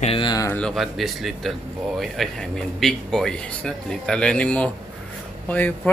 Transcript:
And look at this little boy. I mean big boy. It's not little anymore. Why you